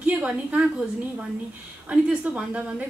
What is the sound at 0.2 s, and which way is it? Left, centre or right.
Speech, right.